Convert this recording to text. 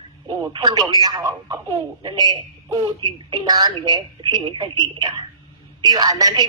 ဟို ထွက်လို့တော့ မရပါဘူး။ ကိုယ့်ကိုနည်းနည်း ကိုယ့်ဒီအိမ်နားကနေပဲ အခြေအနေ ဆက်ကြည့်နေတာ။ ပြီးတော့ လမ်းထိပ်